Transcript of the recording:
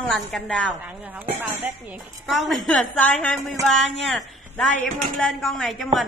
Lành cành đào. Tặng rồi không có bao test nhiệt. Con này là size 23 nha. Đây em Ngân lên con này cho mình.